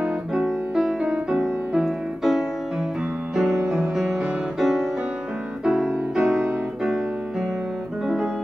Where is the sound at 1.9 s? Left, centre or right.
Centre.